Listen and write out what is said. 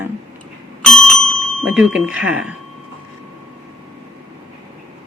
มาดูกันค่ะ